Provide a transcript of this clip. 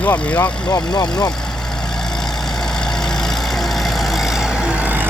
น่วมพี่น้องน่วมน่วมน่วม